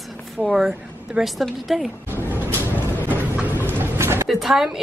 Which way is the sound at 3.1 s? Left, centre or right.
Right.